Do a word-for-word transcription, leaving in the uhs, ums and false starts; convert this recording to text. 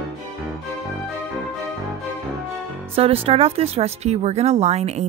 So to start off this recipe, we're gonna line a